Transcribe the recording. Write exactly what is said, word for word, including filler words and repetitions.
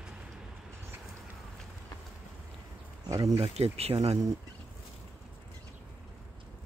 아름답게 피어난.